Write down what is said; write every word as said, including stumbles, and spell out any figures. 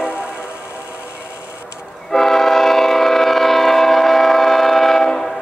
(no speech)